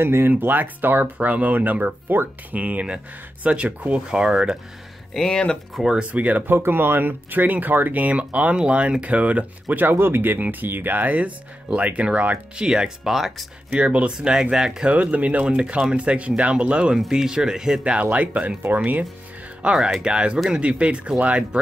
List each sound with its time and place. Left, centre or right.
0.0 s speech: right; by 4.6 s centre
5.1 s speech: centre
6.0 s speech: right
6.4 s speech: right; by 13.5 s centre
13.7 s speech: centre
14.9 s speech: right; by 17.9 s centre
18.1 s speech: right
19.7 s speech: centre
20.6 s speech: centre